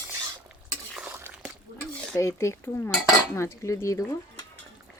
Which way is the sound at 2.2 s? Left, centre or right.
Left.